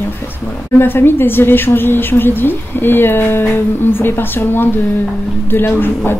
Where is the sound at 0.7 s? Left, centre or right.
Left.